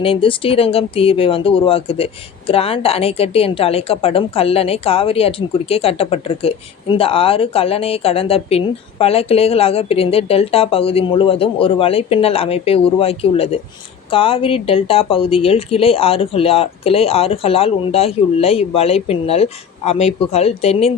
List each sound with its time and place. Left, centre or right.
0.0 s a woman's voice: left